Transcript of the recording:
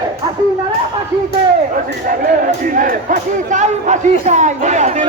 হাসিনারে ফাঁসি দে, ফাঁসি চাই, ফাঁসি চাই।